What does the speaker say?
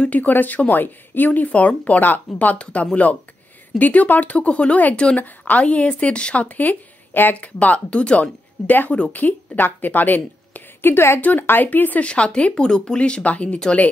Duty করার সময় uniform পরা বাধ্যতামূলক। দ্বিতীয় পার্থক্য হল একজন আইএএস এর সাথে এক বা দুজন দেহরক্ষী রাখতে পারেন, কিন্তু একজন আইপিএস এর সাথে পুরো পুলিশ বাহিনী চলে।